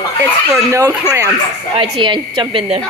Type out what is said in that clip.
It's for no cramps. All right, Tian, jump in there.